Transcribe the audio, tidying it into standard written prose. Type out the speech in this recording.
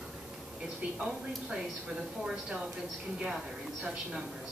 It's the only place where the forest elephants can gather in such numbers.